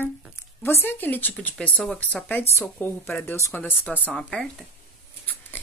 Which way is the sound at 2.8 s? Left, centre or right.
Left.